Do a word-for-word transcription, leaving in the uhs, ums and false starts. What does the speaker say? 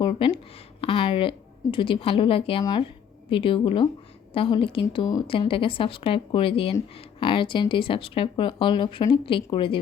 করবেন। আর যদি ভালো লাগে আমার ভিডিওগুলো তাহলে কিন্তু চ্যানেলটাকে সাবস্ক্রাইব করে দিয়েন, আর চ্যানেলটি সাবস্ক্রাইব করে অল অপশনে ক্লিক করে দেবেন।